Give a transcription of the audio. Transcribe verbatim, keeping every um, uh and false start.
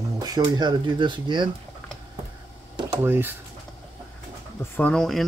We'll show you how to do this again. Place the funnel in.